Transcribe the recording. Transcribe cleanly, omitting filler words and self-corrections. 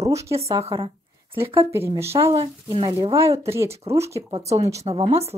Кружки сахара. Слегка перемешала и наливаю треть кружки подсолнечного масла.